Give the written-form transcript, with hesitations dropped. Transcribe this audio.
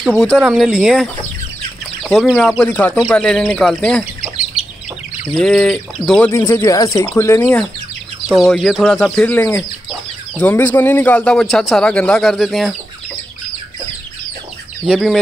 कबूतर हमने लिए हैं, वो भी मैं आपको दिखाता हूँ। पहले इन्हें निकालते हैं। ये 2 दिन से जो है सही खुले नहीं है, तो ये थोड़ा सा फिर लेंगे। ज़ोम्बीज़ को नहीं निकालता, वो छत सारा गंदा कर देते हैं। ये भी मेरे।